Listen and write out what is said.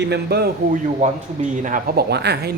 Remember who you want to be นะครับเขาบอกว่าอ่ะให้